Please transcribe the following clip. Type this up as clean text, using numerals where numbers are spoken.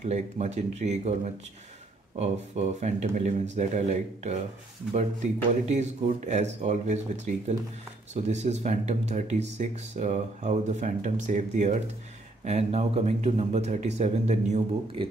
Like much intrigue or much of Phantom elements that I liked, but the quality is good as always with Regal. So this is Phantom 36, How the Phantom Saved the Earth. And now coming to number 37, the new book.